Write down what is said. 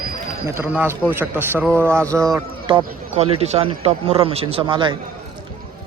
मित्रांनो, आज पाहू शकता, सर्व आज टॉप क्वालिटीचा आणि टॉप मुर्रा मशीनचा माल आहे.